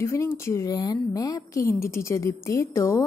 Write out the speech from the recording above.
Evening children, मैं आपकी Hindi teacher Deepti. तो